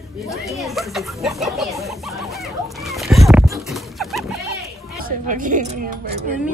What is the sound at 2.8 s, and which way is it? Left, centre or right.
Horse, centre.